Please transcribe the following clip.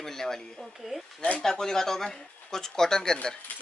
मिलने वाली है। ओके। नेक्स्ट आपको दिखाता हूँ मैं कुछ कॉटन के अंदर।